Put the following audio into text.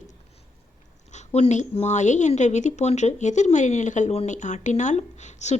உன்னை மாயை என்ற விதி போன்று எதிர்மறை நிலைகள் உன்னை ஆட்டினாலும்.